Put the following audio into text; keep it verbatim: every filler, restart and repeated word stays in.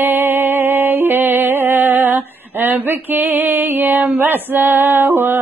بكيم بسوا.